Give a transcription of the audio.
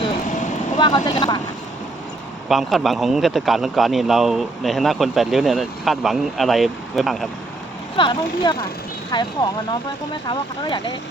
เลย เพราะว่าเขาจะกว่า ความคาดหวังของเทศกาลสงกรานต์นี่เราในฐานะคนแปดริ้วเนี่ยคาดหวังอะไรไว้บ้างครับ ฝั่งท่องเที่ยวค่ะ ขายของอะเนาะเพราะแม่ค้าว่าเขาก็อยากได้